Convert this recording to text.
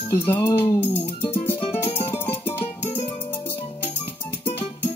Blow.